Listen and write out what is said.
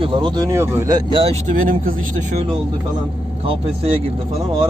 O dönüyor böyle. Ya işte benim kız işte şöyle oldu falan. KPSS'ye girdi falan. O ara